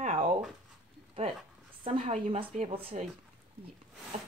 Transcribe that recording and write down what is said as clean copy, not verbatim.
How, but somehow you must be able to.